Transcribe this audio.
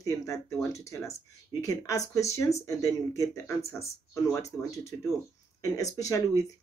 That they want to tell us. You can ask questions and then you'll get the answers on what they want you to do. And especially with